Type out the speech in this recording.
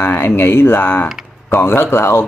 Em nghĩ là còn rất là ok.